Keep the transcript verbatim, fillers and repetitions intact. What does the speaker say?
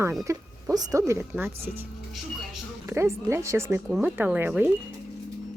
По сто дев'ятнадцять. Прес для чеснику металевий.